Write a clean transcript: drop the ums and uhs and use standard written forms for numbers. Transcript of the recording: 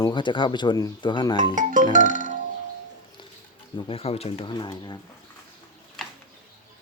หนูเขาจะเข้าไปชนตัวข้างในนะครับ หนูก็เข้าไปชนตัวข้างในนะครับ